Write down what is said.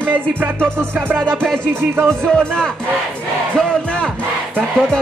Firmeza e pra todos cabra da peste, digam zona, zona. Pra toda.